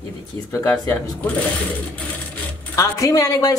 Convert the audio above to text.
ये देखिए इस प्रकार से आप इसको लगाते जाइए। आखिरी में आने के बाद।